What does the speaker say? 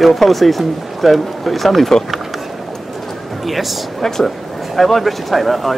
Your policies and what you're standing for? Yes. Excellent. Well, I'm Richard Taylor.